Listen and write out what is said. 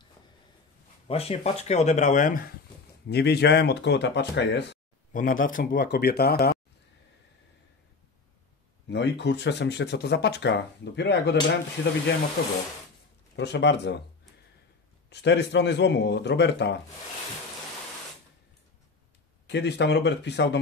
Właśnie paczkę odebrałem. Nie wiedziałem, od kogo ta paczka jest, bo nadawcą była kobieta. No i kurczę, sobie myślę, co to za paczka. Dopiero jak odebrałem, to się dowiedziałem od kogo. Proszę bardzo. 4 strony złomu od Roberta. Kiedyś tam Robert pisał do